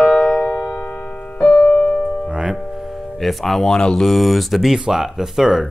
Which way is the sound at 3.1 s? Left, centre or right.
Centre.